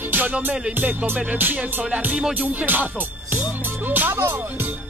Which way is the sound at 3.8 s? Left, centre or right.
Right.